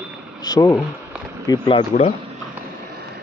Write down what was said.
So ఈ plot కూడా.